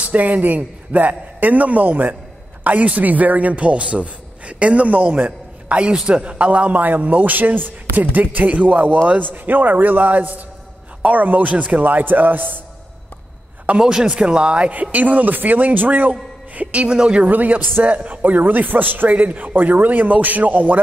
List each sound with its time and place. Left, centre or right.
0.0 s a man's voice: right
7.0 s a man's voice: right
7.2 s speech: right
13.7 s speech: centre
14.7 s a man's voice: right
16.9 s speech: right
17.2 s speech: right
17.8 s a man's voice: right
18.2 s speech: right